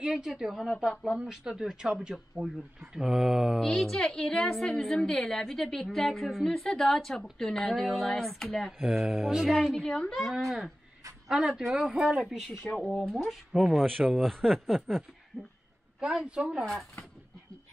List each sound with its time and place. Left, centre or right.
0.0 s speech: centre
3.5 s a woman's voice: centre
8.7 s speech: centre
9.5 s a woman's voice: centre
10.1 s speech: centre
12.9 s a woman's voice: centre
13.3 s speech: centre
13.8 s speech: right
14.2 s speech: centre
16.0 s speech: centre